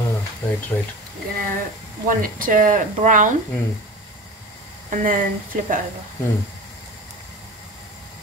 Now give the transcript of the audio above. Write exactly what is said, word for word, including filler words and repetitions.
Right, right. You're gonna want it to brown Mm. and then flip it over. Mm.